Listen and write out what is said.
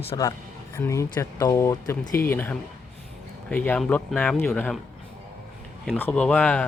สลัดอันนี้จะโตเต็มที่นะครับ พยายามรดน้ำอยู่นะครับ เห็นเขาบอกว่า